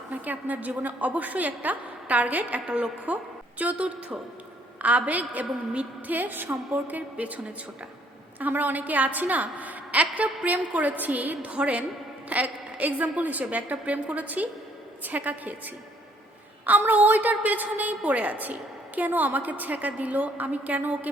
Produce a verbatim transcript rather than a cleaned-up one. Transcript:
আপনাকে আপনার জীবনে অবশ্যই একটা টার্গেট, একটা লক্ষ্য। চতুর্থ, আবেগ এবং মিথ্যে সম্পর্কের পেছনে ছোটা। আমরা অনেকে আছি না, একটা প্রেম করেছি, ধরেন এক এক্সাম্পল হিসেবে একটা প্রেম করেছি, ছ্যাঁকা খেয়েছি, আমরা ওইটার পেছনেই পড়ে আছি, কেন আমাকে ছ্যাঁকা দিল, আমি কেন ওকে।